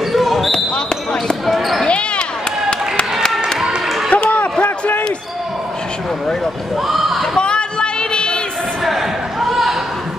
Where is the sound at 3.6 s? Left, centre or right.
Centre.